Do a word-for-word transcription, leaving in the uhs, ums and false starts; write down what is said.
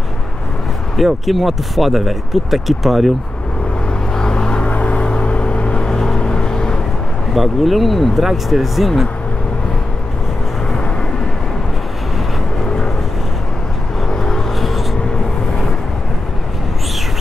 Meu, que moto foda, velho. Puta que pariu. O bagulho é um dragsterzinho, né?